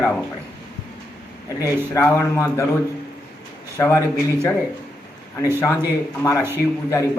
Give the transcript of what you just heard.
ચડાવવા પડે. એટલે શ્રાવણમાં દરરોજ સવારે બીલી ચડે અને સાંજે અમારા શિવ પૂજારી.